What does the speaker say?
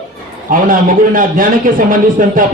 ಅವನ ಮಗುವಿನ ಜ್ಞಾನಕ್ಕೆ ಸಂಬಂಧಿಸಿದಂತ.